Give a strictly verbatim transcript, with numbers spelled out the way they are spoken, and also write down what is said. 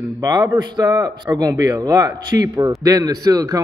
Bobber stops are gonna be a lot cheaper than the silicone.